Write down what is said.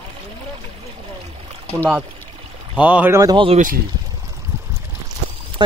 কোনটা? হ্যাঁ, এটা মধ্যে হজ বেশি।